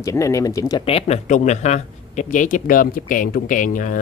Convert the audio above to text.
Chỉnh anh em mình chỉnh cho trép nè, trung nè ha, trép giấy, chép đơm, chép kèn, trung kèn.